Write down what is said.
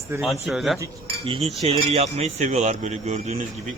Antik Şöyle. kuntik ilginç şeyleri yapmayı seviyorlar böyle gördüğünüz gibi.